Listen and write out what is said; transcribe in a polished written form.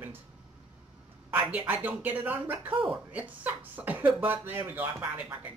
I don't get it on record. It sucks. But there we go. I finally fucking